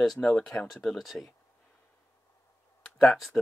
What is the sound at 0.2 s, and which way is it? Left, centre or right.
Speech, centre.